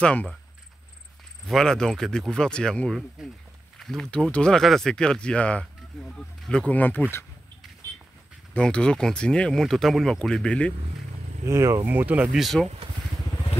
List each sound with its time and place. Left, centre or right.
0.0 s speech: left
1.5 s speech: centre
3.2 s speech: centre
3.8 s speech: centre
4.6 s speech: centre
6.7 s speech: left
8.5 s speech: centre
11.4 s speech: right
11.8 s speech: right
12.6 s speech: centre